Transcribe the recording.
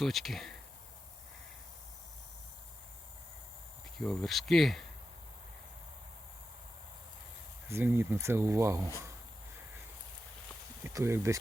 Точки. Такі вершки. Зверніть на це увагу. І то як десь.